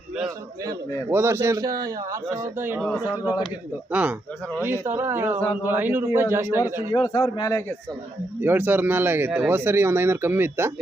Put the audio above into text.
ಹೋದ ವರ್ಷ ಏನು? 6,800. ಈ ಸಲ ಒಂದು 500 ರೂಪಾಯಿ ಜಾಸ್ತಿ ಆಗಿದೆ. 7,000 ಮೇಲೆ ಆಗೈತೆ ಸರ್. 7,000 ಮೇಲೆ ಆಗೈತೆ. ಹೋದ ಸರಿ ಒಂದು 500 ಕಮ್ಮಿ ಇತ್ತಾ?